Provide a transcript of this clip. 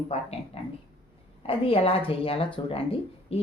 Important అండి. అది ఎలా చేయాలో చూడండి. ఈ